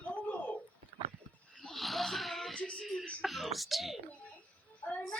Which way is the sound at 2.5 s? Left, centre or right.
Centre.